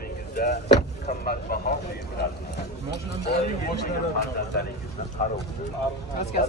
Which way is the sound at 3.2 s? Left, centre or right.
Left.